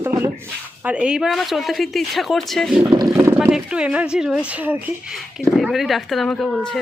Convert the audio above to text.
ভালো। আর এইবার আমার চলতে ফিরতে ইচ্ছা করছে, মানে একটু এনার্জি রয়েছে আর কি, কিন্তু এবারই ডাক্তার আমাকে বলছে।